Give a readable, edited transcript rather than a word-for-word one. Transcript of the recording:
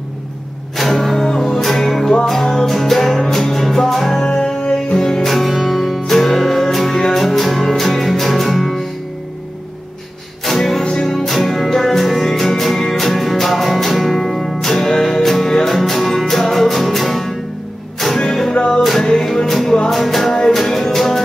รู้ในความเป็นไป เธอยังคิดถึงฉันทุกนาทีหรือเปล่า เธอยังจำเรื่องเราในวันวานได้หรือไม่